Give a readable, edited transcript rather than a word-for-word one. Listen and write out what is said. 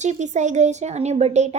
પીસાઈ ગઈ છે અને બટેટા.